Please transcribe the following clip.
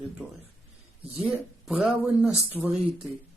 Територіях є правильно створити.